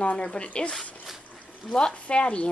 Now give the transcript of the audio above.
On there, but it is a lot fatty.